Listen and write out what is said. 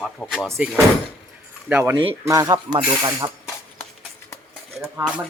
อสหกล้อซิ่งครับ เดี๋ยววันนี้มาครับมาดูกันครับ เดี๋ยวจะพามา